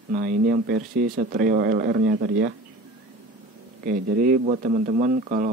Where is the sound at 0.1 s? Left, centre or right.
Centre.